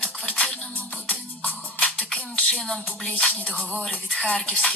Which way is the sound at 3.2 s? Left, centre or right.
Left.